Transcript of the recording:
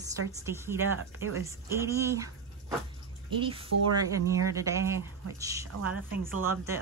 Starts to heat up. It was 84 in here today, which a lot of things loved it.